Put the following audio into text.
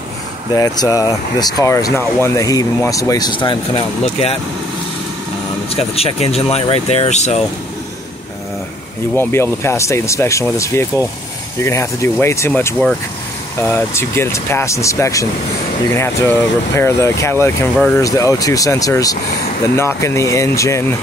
that this car is not one that he even wants to waste his time to come out and look at. It's got the check engine light right there, so you won't be able to pass state inspection with this vehicle. You're going to have to do way too much work to get it to pass inspection. You're going to have to repair the catalytic converters, the O2 sensors, the knock in the engine.